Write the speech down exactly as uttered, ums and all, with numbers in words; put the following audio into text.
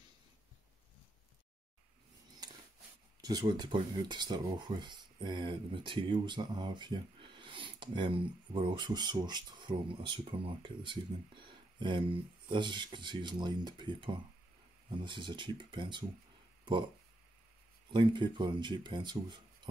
Just want to point out to start off with uh, the materials that I have here um, were also sourced from a supermarket this evening. Um, this, as you can see, is lined paper, and this is a cheap pencil, but lined paper and cheap pencils